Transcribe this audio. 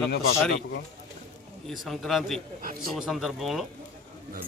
మరొకసారి ఈ సంక్రాంతి శుభ సందర్భంలో.